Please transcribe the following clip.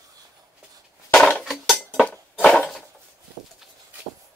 (no speech)